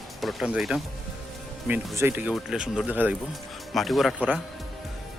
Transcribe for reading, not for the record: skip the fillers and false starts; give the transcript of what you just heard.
প্লটটা আমি যাইতাম মেইন হুসাই থেকে উঠলে সুন্দর দেখা যাইব, মাটি ভরাট করা।